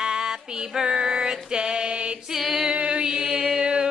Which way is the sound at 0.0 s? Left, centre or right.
Centre.